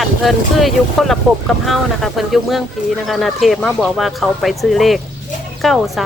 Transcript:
เพิ่นคืออยู่คนละภพกับเฮานะคะ เพิ่นอยู่เมืองผีนะคะนาเทพมาบอกว่าเขาไปซื้อเลข